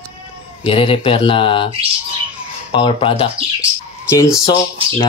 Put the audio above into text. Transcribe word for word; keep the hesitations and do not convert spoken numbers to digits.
I-repair na power product. Chainsaw na.